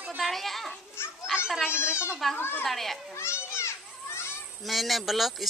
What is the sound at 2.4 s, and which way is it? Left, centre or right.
Speech, left.